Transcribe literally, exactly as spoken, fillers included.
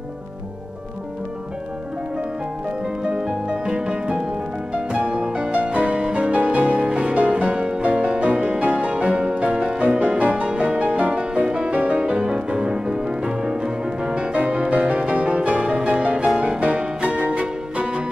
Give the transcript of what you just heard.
(no speech)